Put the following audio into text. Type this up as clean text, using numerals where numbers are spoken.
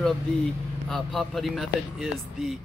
Of the pop putty method is the